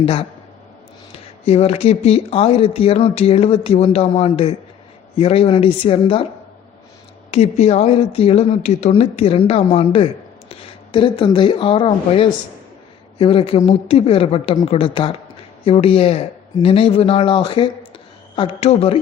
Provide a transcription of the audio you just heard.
இவர் கிபி 1271ஆம் ஆண்டு இறைவனடி சேர்ந்தார். கிபி 1792ஆம் ஆண்டு திருத்தந்தை ஆறாம் பயஸ் இவருக்கு முக்தி பேறு பட்டம் கொடுத்தார். இவருடைய நினைவு நாளாக அக்டோபர்